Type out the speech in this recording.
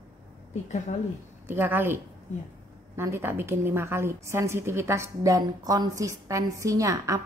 3 kali. 3 kali? Iya. Nanti tak bikin 5 kali. Sensitivitas dan konsistensinya.